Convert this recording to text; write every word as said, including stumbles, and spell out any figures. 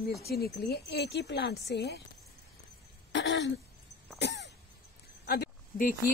मिर्ची निकली है, एक ही प्लांट से है। अभी देखिए।